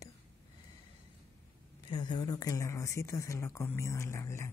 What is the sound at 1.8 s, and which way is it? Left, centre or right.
Speech, centre.